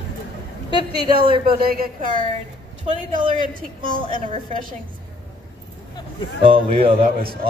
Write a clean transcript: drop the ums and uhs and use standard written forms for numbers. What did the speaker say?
$50 bodega card, $20 antique mall, and a refreshing. Oh, Leo, that was